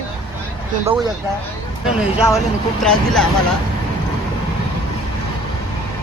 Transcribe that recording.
तुम्ही बघू शकता, चहावाल्याने खूप त्रास दिला आम्हाला.